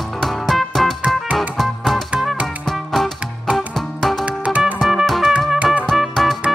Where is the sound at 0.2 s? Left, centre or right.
Centre.